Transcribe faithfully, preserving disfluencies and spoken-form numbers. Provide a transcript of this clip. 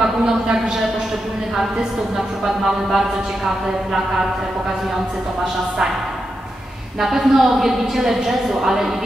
Propagują także poszczególnych artystów, na przykład mamy bardzo ciekawy plakat pokazujący Tomasza Stańka. Na pewno wielbiciele jazzu, ale i